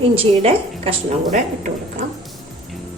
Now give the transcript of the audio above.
ഇഞ്ചിയുടെ കഷ്ണം കൂടെ ഇട്ട് കൊടുക്കാം.